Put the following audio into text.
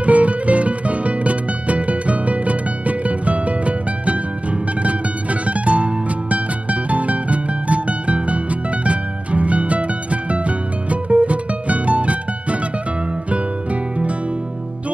(no speech)